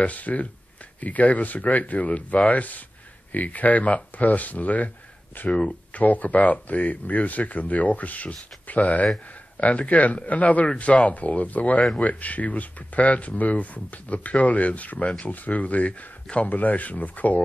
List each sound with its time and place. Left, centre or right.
0.0 s speech: left
5.5 s speech: centre